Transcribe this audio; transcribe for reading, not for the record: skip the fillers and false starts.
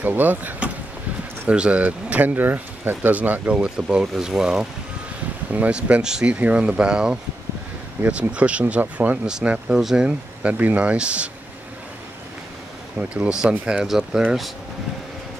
A look. There's a tender that does not go with the boat as well. A nice bench seat here on the bow. You got some cushions up front and snap those in. That'd be nice. Like a little sun pads up there.